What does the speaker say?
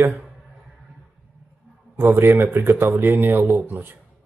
во время приготовления лопнуть.